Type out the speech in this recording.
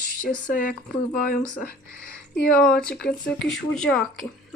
Patrzcie se, jak pływają se. Ja cię kręcę, jakieś łodziaki.